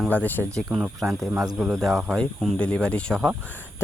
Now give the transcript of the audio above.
বাংলাদেশের যে কোনো প্রান্তে মাছগুলো দেওয়া হয় হোম ডেলিভারি সহ।